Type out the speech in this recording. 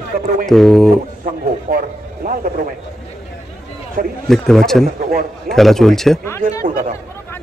তো দেখতে পাচ্ছেন খেলা চলছে।